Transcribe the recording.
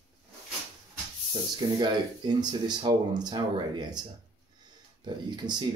So it's going to go into this hole on the tower radiator. But you can see